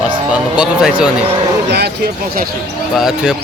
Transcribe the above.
55। কত চাইছে উনি? 85। বা।